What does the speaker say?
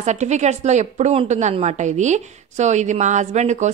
సర్టిఫికేట్స్లో ఎప్పుడూ ఉంటుందన్నమాట ఇది. సో ఇది మా హస్బెండ్ కోసం.